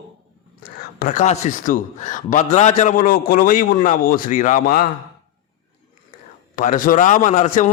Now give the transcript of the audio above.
ప్రకాశిస్తూ భద్రాచలములో కొలువై ఉన్న ఓ శ్రీరామ, పరశురామ నరసింహ.